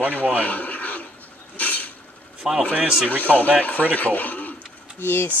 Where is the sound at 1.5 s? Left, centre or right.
Left.